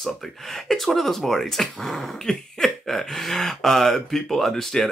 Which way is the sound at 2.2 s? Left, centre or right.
Centre.